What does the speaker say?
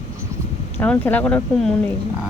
এখন খেলা করার খুব মনে হয়েছে।